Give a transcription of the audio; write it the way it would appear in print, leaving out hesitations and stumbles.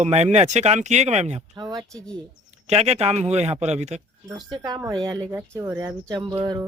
तो मैम ने अच्छे काम किए कि मैम यहाँ? हाँ, अच्छी की है। क्या क्या काम हुए यहाँ पर अभी तक? बहुत से काम हो यहाँ लेके अच्छे हो रहे हैं अभी चंबर।